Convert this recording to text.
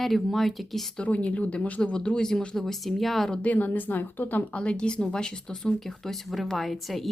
Мають якісь сторонні люди, можливо, друзі, можливо, сім'я, родина, не знаю, хто там, але дійсно в ваші стосунки хтось вривається. І